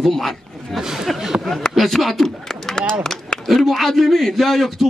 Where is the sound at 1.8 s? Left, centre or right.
Centre.